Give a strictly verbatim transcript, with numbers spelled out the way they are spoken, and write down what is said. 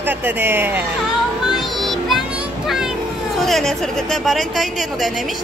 かったね。かわいいバレンタイン。そうだよね、それ絶対バレンタインデーのだよね。見。